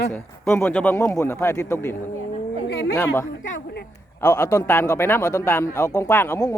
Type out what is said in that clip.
เบิ่งพุ่น จะเบิ่งมุมพุ่นน่ะ พระอาทิตย์ตกดินพุ่น งามบ่ เอาต้นตาลเข้าไปนำ เอาต้นตาล เอากว้างๆ เอามุม